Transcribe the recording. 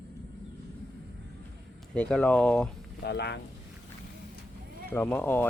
นี่ก็รอ รอล้าง รอหม้ออ